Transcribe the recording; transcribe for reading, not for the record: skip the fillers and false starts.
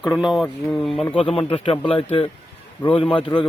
ఇక్కడున్న మన కోసం అంటే టెంపుల్ అయితే రోజు మార్చి రోజు.